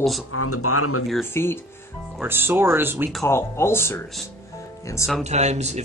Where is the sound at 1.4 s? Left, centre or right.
Left.